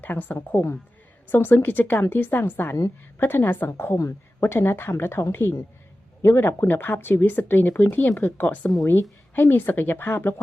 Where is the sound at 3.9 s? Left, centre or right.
Left.